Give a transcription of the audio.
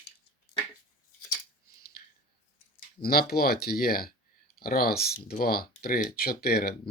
На платі є раз, два, три, чотири.